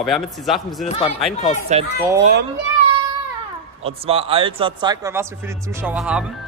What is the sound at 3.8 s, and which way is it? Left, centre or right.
Speech, centre.